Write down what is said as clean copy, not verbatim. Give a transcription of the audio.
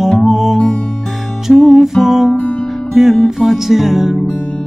重逢便发现。